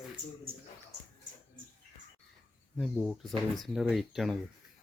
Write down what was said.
Boat സർവീസിന്റെ റേറ്റാണത്.